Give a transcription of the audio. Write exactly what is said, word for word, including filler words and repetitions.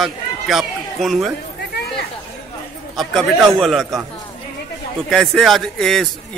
क्या आप कौन हुए? आपका बेटा हुआ लड़का। तो कैसे आज ये?